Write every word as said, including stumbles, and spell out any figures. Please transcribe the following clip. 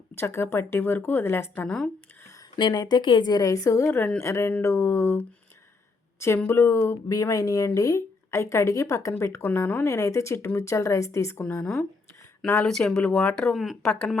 చక్కగా పట్టే వరకు వదిలేస్తాను. నేనైతే కేజీ రైసు రెండు రెండు చెంబులు బియ్యం అయినాయండి. అవి కడిగి పక్కన పెట్టుకున్నాను. నేనైతే చిట్టు ముత్యాల రైస్ తీసుకున్నాను. నాలుగు చెంబులు వాటర్ పక్కన.